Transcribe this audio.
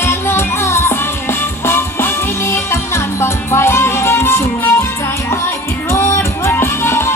งน้องอายองค์พระที่นี่ตำนานบังไฟ ช่วยใจอ้ายคิดฮอดคน